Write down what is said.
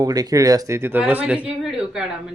फुगडी खेळली असते तिथं बसले. मला म्हणले की व्हिडिओ काढा.